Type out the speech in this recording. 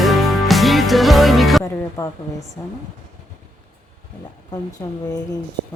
Y te doy mi కరివేపాకు వేసాను. ఇలా కొంచెం వేగించుకొని.